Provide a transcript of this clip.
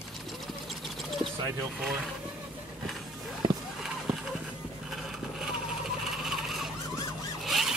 Side hill 4.